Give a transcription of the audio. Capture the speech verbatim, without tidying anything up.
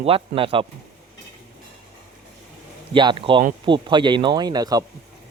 วัดนะครับ ญาติของผู้พ่อใหญ่น้อยนะครับ